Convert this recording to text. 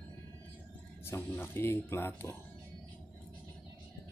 Isang malaking plato.